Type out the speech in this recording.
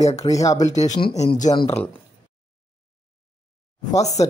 Rehabilitation in general. First set.